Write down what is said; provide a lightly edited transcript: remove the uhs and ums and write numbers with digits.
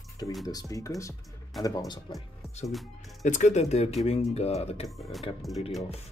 to be the speakers and the power supply. So it's good that they're giving the capability of